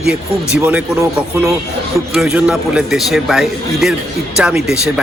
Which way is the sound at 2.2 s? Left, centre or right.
Centre.